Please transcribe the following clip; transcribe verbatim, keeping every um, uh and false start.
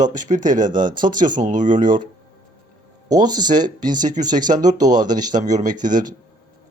altmış bir T L'den satışa sunulduğu görülüyor. Ons ise bin sekiz yüz seksen dört dolardan işlem görmektedir.